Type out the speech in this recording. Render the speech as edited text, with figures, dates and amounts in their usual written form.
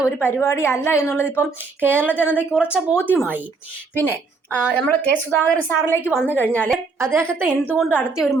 ഒരു പരിപാടി അല്ല എന്നുള്ളത് ഇപ്പം കേരള ജനതയ്ക്ക് ഉറച്ച ബോധ്യമായി. പിന്നെ നമ്മൾ കെ സുധാകരൻ സാറിലേക്ക് വന്നു കഴിഞ്ഞാൽ അദ്ദേഹത്തെ എന്തുകൊണ്ട് അടുത്ത ഒരു